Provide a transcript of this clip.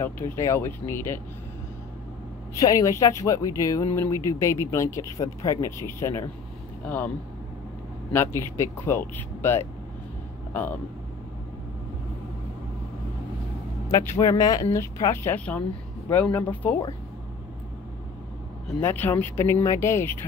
Shelters, they always need it. So anyways, that's what we do. And when we do baby blankets for the pregnancy center, not these big quilts, but that's where I'm at in this process on row number 4. And that's how I'm spending my days,